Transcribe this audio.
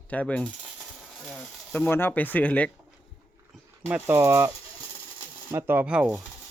ใช้เบิ่ง สมมุติเฮาไปซื้อเหล็ก มาต่อเพลา